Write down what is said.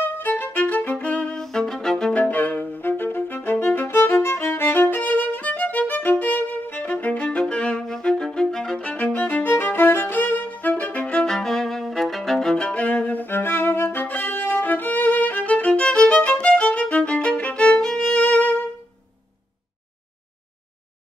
(no speech)